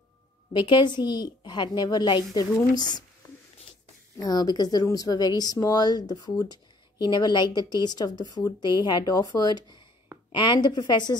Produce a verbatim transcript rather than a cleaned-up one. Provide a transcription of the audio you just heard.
Because he had never liked the rooms, uh, because the rooms were very small, the food, he never liked the taste of the food they had offered, and the professors.